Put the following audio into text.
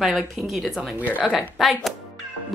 My like pinky did something weird. Okay, bye.